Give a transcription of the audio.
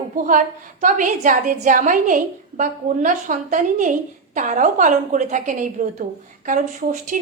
উপহার। তবে যাদের জামাই নেই বা কন্যা সন্তানই নেই তারাও পালন করে থাকেন এই ব্রত, কারণ ষষ্ঠীর।